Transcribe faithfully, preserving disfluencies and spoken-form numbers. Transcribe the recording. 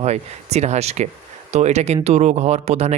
হয় চীনা হাঁসকে। তো এটা কিন্তু রোগ হওয়ার প্রধান।